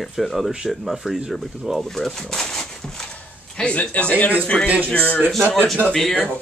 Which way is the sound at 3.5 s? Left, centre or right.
Centre.